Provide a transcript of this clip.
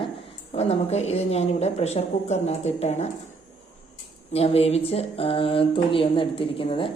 അപ്പോൾ നമുക്ക് ഇത് ഞാനിവിടെ പ്രഷർ കുക്കറിനകത്തിട്ടാണ് ഞാൻ വേവിച്ച് തൊലിയൊന്ന് എടുത്തിരിക്കുന്നത്.